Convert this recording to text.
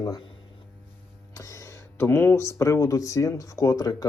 Тому з приводу цін, вкотре.